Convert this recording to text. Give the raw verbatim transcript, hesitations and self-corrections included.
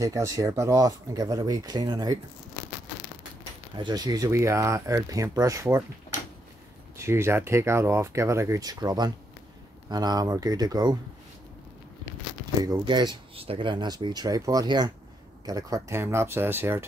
Take this here bit off and give it a wee cleaning out. I just use a wee uh, old paintbrush for it. Just use that, take that off, give it a good scrubbing, and um, we're good to go. There you go guys, stick it in this wee tripod here. Get a quick time lapse of this here.